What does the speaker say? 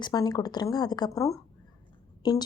Mix பண்ணி கொடுத்துருங்க. அதுக்கப்புறம் இஞ்சி.